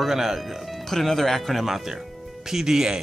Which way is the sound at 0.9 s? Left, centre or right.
Centre.